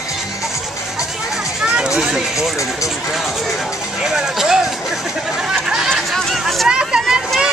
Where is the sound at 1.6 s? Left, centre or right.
Centre.